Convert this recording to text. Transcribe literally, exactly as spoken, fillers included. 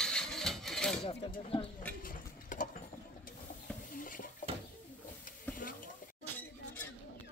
پنج هفته.